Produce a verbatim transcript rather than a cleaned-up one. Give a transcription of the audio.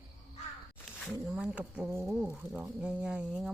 เห็ดน้ำมันกระปูดอกใหญ่ๆง